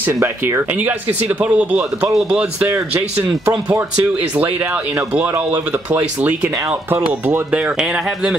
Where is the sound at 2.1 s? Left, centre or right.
Centre.